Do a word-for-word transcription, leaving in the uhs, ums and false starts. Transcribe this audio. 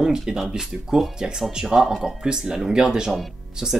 Longue et d'un buste court qui accentuera encore plus la longueur des jambes. Sur cette